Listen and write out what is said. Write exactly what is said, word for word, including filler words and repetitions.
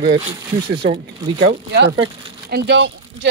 The juices don't leak out. Yep. Perfect. And don't just